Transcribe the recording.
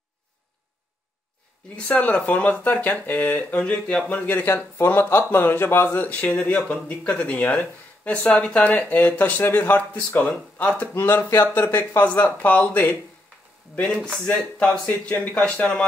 Bilgisayarlara format atarken öncelikle yapmanız gereken, format atmadan önce bazı şeyleri yapın. Dikkat edin yani. Mesela bir tane taşınabilir hard disk alın. Artık bunların fiyatları pek fazla pahalı değil. Benim size tavsiye edeceğim birkaç tane